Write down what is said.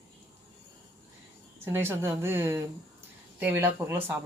சின்ன வயசுல வந்து தேவையில்லாத பொருளை சாப்பிட.